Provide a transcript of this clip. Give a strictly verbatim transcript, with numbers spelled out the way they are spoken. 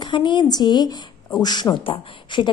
এখানে যে উষ্ণতা সেটা।